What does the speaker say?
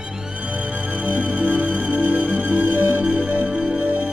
(no speech)